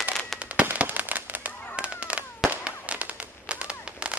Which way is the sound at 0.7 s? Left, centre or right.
Right.